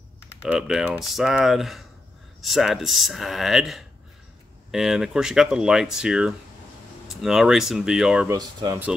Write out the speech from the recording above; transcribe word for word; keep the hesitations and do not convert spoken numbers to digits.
Up, down, side, side to side. And of course you got the lights here. Now I race in V R most of the time, so